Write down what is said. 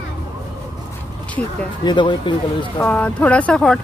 ठीक है। ये देखो ये पिंक कलर इसका। थोड़ा सा हॉट।